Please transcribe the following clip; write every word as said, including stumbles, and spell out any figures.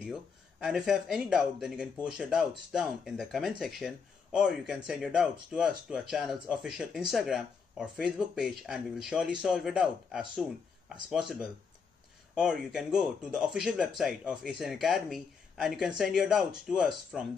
And if you have any doubt, then you can post your doubts down in the comment section, or you can send your doubts to us to our channel's official Instagram or Facebook page, and we will surely solve your doubt as soon as possible. Or you can go to the official website of Ace Academy and you can send your doubts to us from